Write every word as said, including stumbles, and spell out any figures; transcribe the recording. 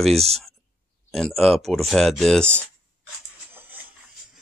Chevys and up would have had this.